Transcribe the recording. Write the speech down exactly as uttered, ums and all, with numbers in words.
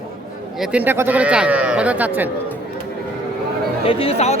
এই তিনটা কত করে চাই, কত চাচ্ছেন? এই জিনিস।